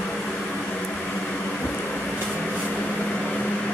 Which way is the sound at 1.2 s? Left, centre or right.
Left.